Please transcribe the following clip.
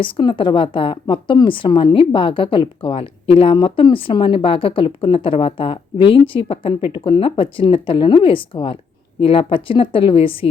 వేసుకున్న తర్వాత మొత్తం మిశ్రమాన్ని బాగా కలుపుకోవాలి. ఇలా మొత్తం మిశ్రమాన్ని బాగా కలుపుకున్న తర్వాత వేయించి పక్కన పెట్టుకున్న పచ్చినెత్తలను వేసుకోవాలి. ఇలా పచ్చినెత్తలు వేసి